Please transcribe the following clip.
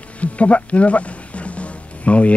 ဖတ်ဖတ် မြန်မြန်ဖတ်။ မောင်ရ